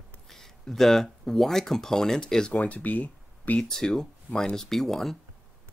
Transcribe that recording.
The y component is going to be B2 minus B1.